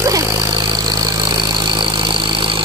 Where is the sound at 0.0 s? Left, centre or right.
Right.